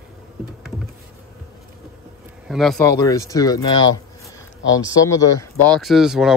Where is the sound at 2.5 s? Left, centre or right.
Centre.